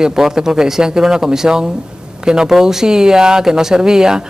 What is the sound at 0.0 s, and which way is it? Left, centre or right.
Speech, centre.